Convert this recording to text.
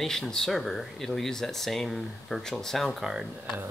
Server, it'll use that same virtual sound card.